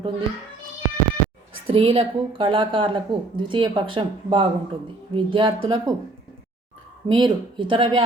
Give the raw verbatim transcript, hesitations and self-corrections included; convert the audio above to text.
స్త్రీలకు, కళాకారులకు ద్వితీయ పక్షం బాగుంటుంది. విద్యార్థులకు మీరు ఇతర.